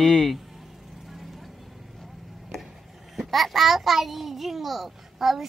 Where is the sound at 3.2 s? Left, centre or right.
Centre.